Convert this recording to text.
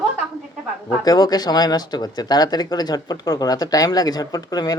তখন টেরটা পাবে। বকে বকে সময় নষ্ট করছে, তাড়াতাড়ি করে ঝটপট করে করো, এত টাইম লাগে, ঝটপট করে মেলো।